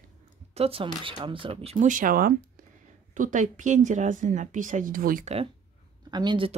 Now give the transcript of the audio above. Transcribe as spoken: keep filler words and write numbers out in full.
To co musiałam zrobić? Musiałam tutaj pięć razy napisać dwójkę, a między tą